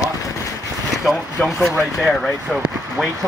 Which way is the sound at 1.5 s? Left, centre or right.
Centre.